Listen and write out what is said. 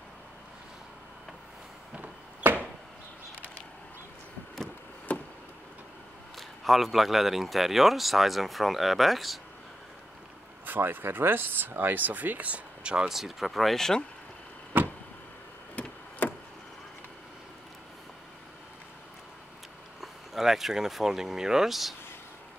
Half black leather interior, sides and front airbags, 5 headrests, ISOFIX, child seat preparation. Electric and folding mirrors.